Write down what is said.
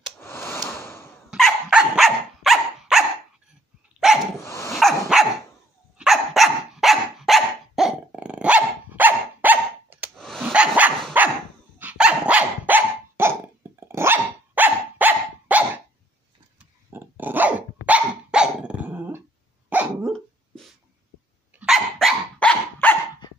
(no speech)